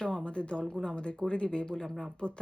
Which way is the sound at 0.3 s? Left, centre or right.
Left.